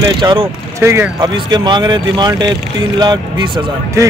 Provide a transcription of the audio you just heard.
चारों। ठीक है। अब इसके मांग रहे डिमांड है 3,20,000। ठीक।